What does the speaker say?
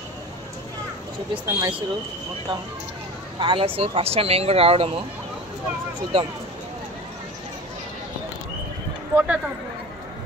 చూపిస్తాం మైసూరు మొత్తం palace. First time మేము కూడా రావడము, చూద్దాం. ఫోటో.